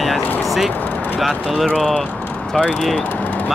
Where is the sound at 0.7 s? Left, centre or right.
Left.